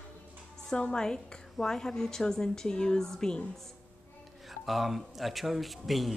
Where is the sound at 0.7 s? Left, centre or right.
Centre.